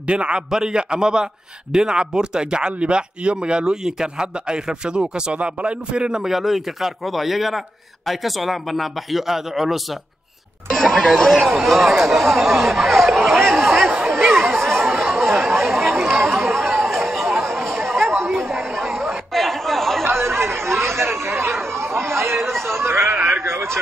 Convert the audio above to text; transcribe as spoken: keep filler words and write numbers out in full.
Dhinaca bariga amaba dhinaca buurta Gacan Libaax iyo magaalooyinkan hadda ay rabshaduhu ka socdaan. Bal aynu fiirina magaalooyinka qaarkood oo ayagana ay ka socdaan banaanbaxyo aada u culus.